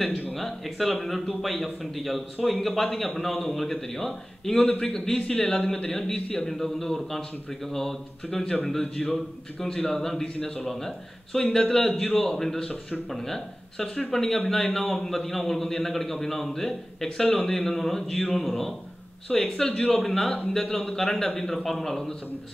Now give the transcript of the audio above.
தெரிஞ்சுக்கோங்க. எக்ஸ்எல் அப்படின்றது 2 pi F into L. So இங்கே பார்த்தீங்க அப்படின்னா வந்து உங்களுக்கே தெரியும், இங்கே வந்து டிசியில் எல்லாத்துக்குமே தெரியும், டிசி அப்படின்றது வந்து ஒரு கான்ஸ்டன்ட் ஃப்ரீக்வன்சி அப்படின்றது ஜீரோ, ஃப்ரீக்வன்சி இல்லாத தான் டிசின்னு சொல்லுவாங்க. ஸோ இந்த இடத்துல ஜீரோ அப்படின்றத சப்ஸ்டியூட் பண்ணுங்க. சப்ஸ்டியூட் பண்ணீங்க அப்படின்னா என்ன ஆகும் அப்படின்னு பார்த்தீங்கன்னா உங்களுக்கு வந்து என்ன கிடைக்கும் அப்படின்னா வந்து எக்ஸ்எல் வந்து என்னென்னு வரும், ஜீரோன்னு வரும். So XL zero அப்படின்னா இந்த இடத்துல வந்து கரண்ட் அப்படின்ற ஃபார்முலாவில் வந்து.